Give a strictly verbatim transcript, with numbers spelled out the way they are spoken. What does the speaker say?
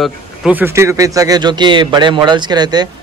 To fifty rupees तक है, जो कि बड़े मॉडल्स के रहते हैं।